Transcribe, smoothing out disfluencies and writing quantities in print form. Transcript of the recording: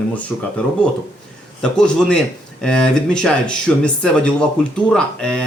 Можуть шукати роботу. Також вони відмічають, що місцева ділова культура.